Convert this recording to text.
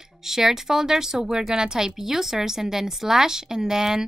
shared folder. So we're gonna type users and then slash and then